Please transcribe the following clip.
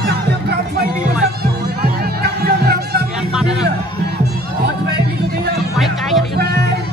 កាប់ជើងក្រោមឆ្វេងពីប្រសិទ្ធកាប់ជើងក្រោមស្ដាំពីសុធាអូឆ្វេងពីសុធា វាយកែង។